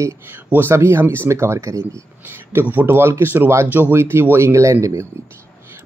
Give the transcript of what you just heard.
वो सभी हम इसमें कवर करेंगे। देखो, फुटबॉल की शुरुआत जो हुई थी वो इंग्लैंड में हुई थी।